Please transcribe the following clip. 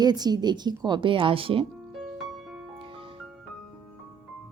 দিয়েছি, দেখি কবে আসে।